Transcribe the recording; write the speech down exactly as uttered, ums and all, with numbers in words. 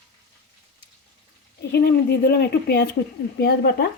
এখানে আমি দিয়ে দিলাম একটু পেঁয়াজ পেঁয়াজ বাটা।